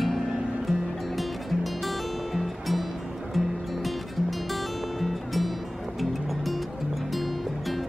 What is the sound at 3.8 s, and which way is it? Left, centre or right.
Music, centre.